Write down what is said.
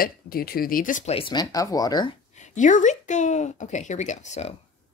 Due to the displacement of water. Eureka! Okay, here we go. So.